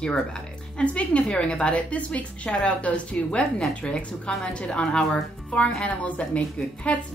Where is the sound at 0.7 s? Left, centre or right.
Left.